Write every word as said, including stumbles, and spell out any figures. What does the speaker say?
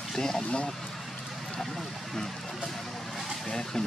ទេអត់លោតអត់លោតគេឃើញ។